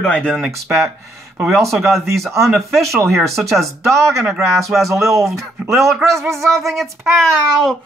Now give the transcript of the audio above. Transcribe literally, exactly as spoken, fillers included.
I didn't expect. But we also got these unofficial here, such as Dog in the Grass, who has a little, little Christmas something, it's Pal!